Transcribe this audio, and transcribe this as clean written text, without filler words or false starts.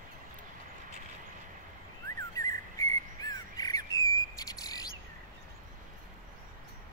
(no speech)